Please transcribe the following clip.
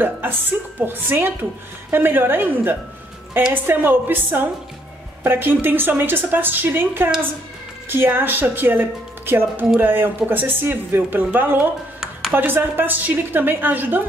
A 5% é melhor ainda. Esta é uma opção para quem tem somente essa pastilha em casa, que acha que ela pura é um pouco acessível pelo valor, pode usar pastilha que também ajuda.